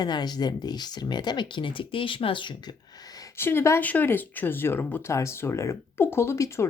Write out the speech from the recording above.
Enerjilerini değiştirmeye, değil mi? Kinetik değişmez çünkü. Şimdi ben şöyle çözüyorum bu tarz soruları. Bu kolu bir tur